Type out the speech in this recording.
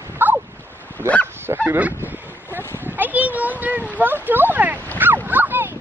Oh! Ja, zag je dat? Hij ging onder de boot door. Au, oh.